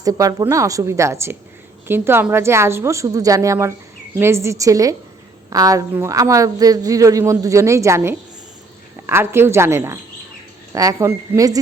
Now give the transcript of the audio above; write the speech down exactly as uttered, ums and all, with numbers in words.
পারবো না, অসুবিধা আছে। কিন্তু আমরা যে আসবো শুধু জানে আমার মেজদির ছেলে আর আমাদের রিরো রিমন দুজনেই জানে, আর কেউ জানে না। এখন মেজদি।